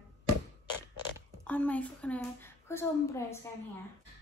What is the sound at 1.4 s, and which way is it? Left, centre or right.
A woman's voice, centre.